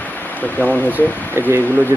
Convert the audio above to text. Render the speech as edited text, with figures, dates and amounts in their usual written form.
তো কেমন হয়েছে। এই যে এগুলো যে।